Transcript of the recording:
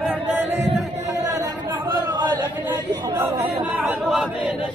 لك نحضر ولك نجي، لو في مع الوفي.